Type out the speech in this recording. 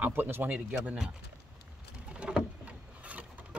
I'm putting this one here together now.